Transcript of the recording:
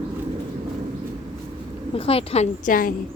ไม่ค่อยทันใจ